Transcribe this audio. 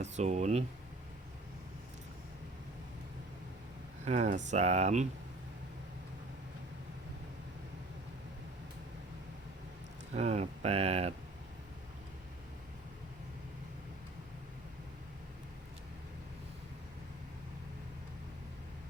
0 53 58